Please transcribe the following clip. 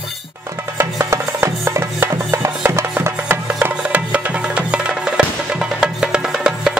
(no speech)